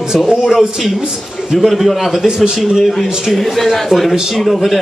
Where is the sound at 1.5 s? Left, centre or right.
Centre.